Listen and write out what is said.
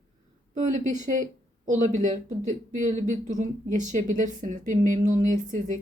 Böyle bir şey olabilir. Böyle bir durum yaşayabilirsiniz. Bir memnuniyetsizlik.